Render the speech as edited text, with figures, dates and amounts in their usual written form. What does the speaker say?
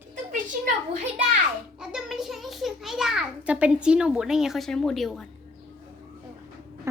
ต้องเป็นชิโนบุให้ได้ แล้วต้องเป็นชิโนบุให้ได้ จะเป็นชิโนบุได้ไงเขาใช้โมเดลกัน